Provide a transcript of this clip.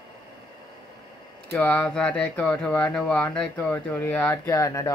Josephat Echo 21 Echo Juliet Canada.